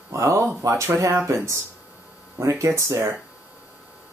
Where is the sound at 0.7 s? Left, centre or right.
Right.